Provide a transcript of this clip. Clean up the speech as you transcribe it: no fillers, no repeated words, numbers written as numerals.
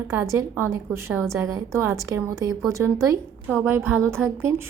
কাজের অনেক উৎসাহ জাগায়। তো আজকের মতো এ পর্যন্তই। সবাই ভালো থাকবেন।